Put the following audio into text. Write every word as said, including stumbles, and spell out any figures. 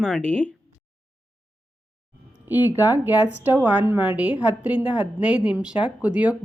ಮಾಡಿ. ಈಗ gas stove on ಮಾಡಿ ಹತ್ತರಿಂದ ಹದಿನೈದು ನಿಮಿಷ ಕುದಿಯೋಕೆ.